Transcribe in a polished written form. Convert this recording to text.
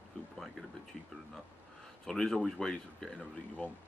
You can quite get a bit cheaper than that. So there is always ways of getting everything you want.